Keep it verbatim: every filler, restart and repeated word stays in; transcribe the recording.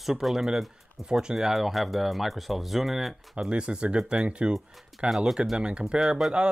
Super limited. Unfortunately, I don't have the Microsoft Zune in it. At least it's a good thing to kind of look at them and compare. But